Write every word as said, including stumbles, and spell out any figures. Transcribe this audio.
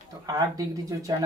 तो आठ डिग्री जो चैनल।